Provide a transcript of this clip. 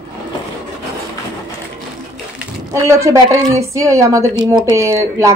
এগুলো হচ্ছে ব্যাটারি নিয়ে এসেছি, ওই আমাদের রিমোটে।